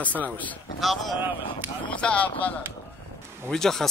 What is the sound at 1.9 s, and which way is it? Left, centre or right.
Speech, centre.